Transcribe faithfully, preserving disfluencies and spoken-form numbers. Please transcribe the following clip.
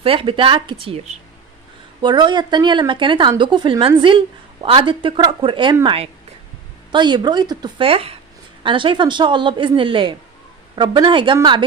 التفاح بتاعك كتير. والرؤية التانية لما كانت عندكم في المنزل وقعدت تقرأ قرآن معاك. طيب رؤية التفاح أنا شايفة إن شاء الله بإذن الله ربنا هيجمع.